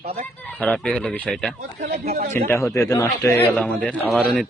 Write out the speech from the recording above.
খারাপই হলো বিষয়টা, সিনটা হতে হতে নষ্ট হয়ে গেল আমাদের, আবারও নিতে।